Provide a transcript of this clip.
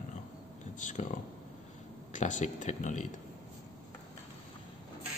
Let's go classic techno lead.